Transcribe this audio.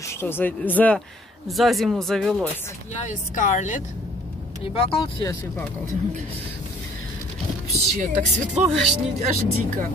Что за зиму завелось. Я и Скарлетт. И buckled? Yes, you buckled. Вообще так светло, аж дико.